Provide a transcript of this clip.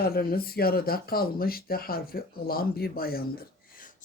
Yarıda kalmış D harfi olan bir bayandır.